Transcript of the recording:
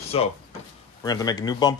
So we're going to have to make a new bumper.